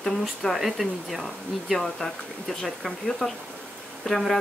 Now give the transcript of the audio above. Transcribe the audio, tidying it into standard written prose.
Потому что это не дело. Не дело так держать компьютер прям рядом.